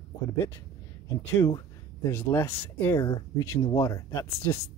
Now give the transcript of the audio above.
quite a bit. And two, there's less air reaching the water. That's just